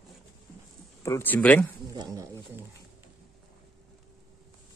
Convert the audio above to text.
Perlu jembreng? Enggak gitu.